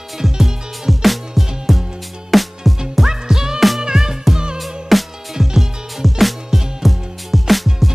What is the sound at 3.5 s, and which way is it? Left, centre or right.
Music, centre.